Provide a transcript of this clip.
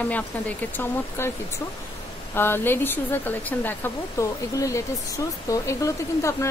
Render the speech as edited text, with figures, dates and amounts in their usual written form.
আমি আপনাদেরকে চমৎকার কিছু লেডি শুজের কালেকশন দেখাবো। তো এগুলো লেটেস্ট শুজ, তো এগুলোতে কিন্তু আপনারা